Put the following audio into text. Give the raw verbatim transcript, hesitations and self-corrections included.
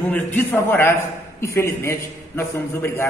Números desfavoráveis, infelizmente, nós somos obrigados.